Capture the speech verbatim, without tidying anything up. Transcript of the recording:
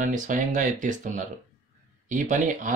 స్వయంగా ఎత్తేస్తున్నారు. ఈ పని.